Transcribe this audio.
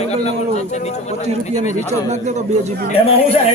25 રૂપિયાનું રિચાર્જ નાખ દે તો 2 જીબી. એમાં શું છે?